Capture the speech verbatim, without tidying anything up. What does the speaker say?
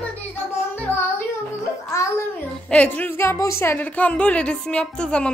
Zamandır ağlıyorsunuz, ağlamıyorsunuz. Evet, Rüzgar boş yerleri kan böyle resim yaptığı zaman.